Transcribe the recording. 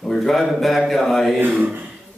We were driving back down I-80.